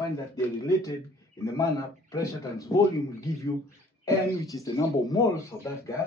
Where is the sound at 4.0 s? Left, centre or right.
Centre.